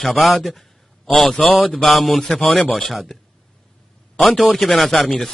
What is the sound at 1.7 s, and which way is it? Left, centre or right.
Speech, left.